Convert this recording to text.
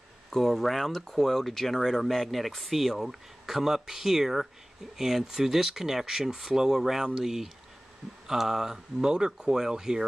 Go around the coil to generate our magnetic field, come up here, and through this connection flow around the motor coil here.